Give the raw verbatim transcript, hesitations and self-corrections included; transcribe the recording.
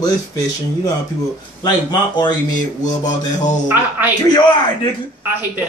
But it's fishing. You know how people like my argument was about that whole. I, I give me your eye, nigga. I hate that.